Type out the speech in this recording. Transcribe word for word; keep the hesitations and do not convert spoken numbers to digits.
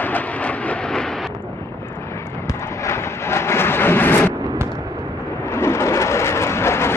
(no speech)